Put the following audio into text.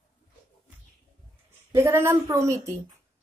লেখাটার নাম প্রমিতি।